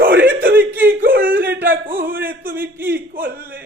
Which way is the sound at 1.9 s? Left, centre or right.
Right.